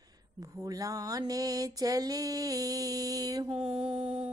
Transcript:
भुलाने चली हूँ।